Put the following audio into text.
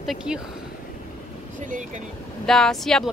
Таких желейками. Да, с яблоком.